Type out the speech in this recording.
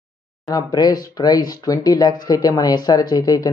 Price 20 ల్యాక్స్కి అయితే మన SRH అయితే.